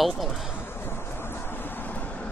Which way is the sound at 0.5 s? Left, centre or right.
Left.